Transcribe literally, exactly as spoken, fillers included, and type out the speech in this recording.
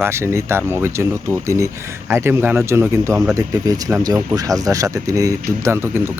আসেনি তার মুভির জন্য। তো তিনি আইটেম গানের জন্য কিন্তু আমরা দেখতে পেয়েছিলাম যে অঙ্কুশ হাজরার সাথে তিনি দুর্দান্ত কিন্তু।